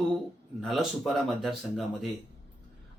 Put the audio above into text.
नालासोपारा मतदारसंघामध्ये.